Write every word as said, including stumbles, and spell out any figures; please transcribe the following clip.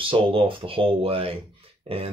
Sold off the whole way. And